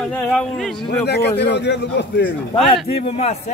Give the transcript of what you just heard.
Já no meu bolso. O dinheiro do bolso dele. Paratiba, Marcelo.